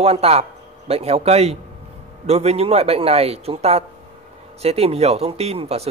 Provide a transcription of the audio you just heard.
Ăn tạp, bệnh héo cây. Đối với những loại bệnh này, chúng ta sẽ tìm hiểu thông tin và sử.